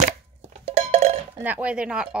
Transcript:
And that way they're not